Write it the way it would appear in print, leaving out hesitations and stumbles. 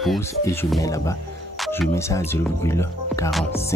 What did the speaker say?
Pause et je mets là-bas, je mets ça à 0,45.